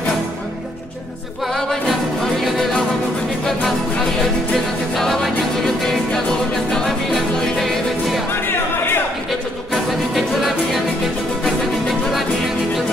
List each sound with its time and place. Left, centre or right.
1.5 s music: centre
4.9 s music: centre
7.3 s music: centre
8.3 s music: left
10.1 s music: centre